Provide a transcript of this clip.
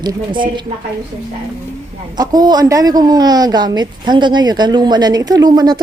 Nag-direct na kayo, sir, sa ano? Ako, ang dami kong mga gamit. Hanggang ngayon, kan luma na ni. Ito, luma na to.